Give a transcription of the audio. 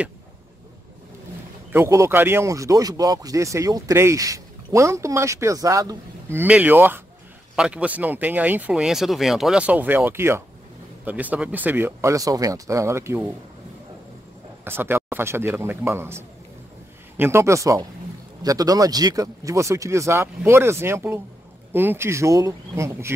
Eu colocaria uns dois blocos desse aí ou três. Quanto mais pesado, melhor, para que você não tenha a influência do vento. Olha só o véu aqui, ó. Tá vendo se dá pra perceber. Olha só o vento, tá vendo? Olha aqui essa tela fachadeira como é que balança. Então, pessoal, já tô dando a dica de você utilizar, por exemplo, um tijolo, um